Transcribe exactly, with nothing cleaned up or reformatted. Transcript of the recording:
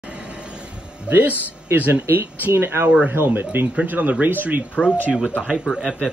This is an eighteen hour helmet being printed on the Raise three D Pro two with the Hyper F F.